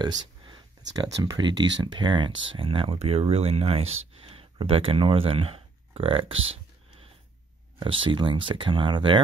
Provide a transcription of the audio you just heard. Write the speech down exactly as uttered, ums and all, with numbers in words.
It's got some pretty decent parents, and that would be a really nice Rebecca Northen Grex of seedlings that come out of there.